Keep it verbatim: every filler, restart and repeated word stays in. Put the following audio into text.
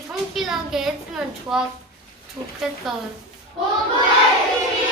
성실하게 했으면 좋아, 좋겠어요.